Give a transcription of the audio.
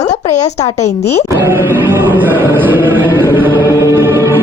Prayer start అయింది.